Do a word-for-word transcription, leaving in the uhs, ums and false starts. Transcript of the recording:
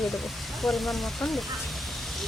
দিয়ে দেবো, পরিমাণ মতন দিচ্ছি।